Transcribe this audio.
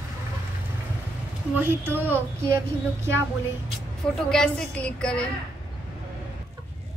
वही तो कि अभी हम लोग क्या बोले, फोटो कैसे क्लिक करें।